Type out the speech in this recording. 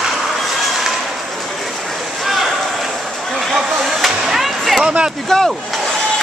Go, Matthew, go!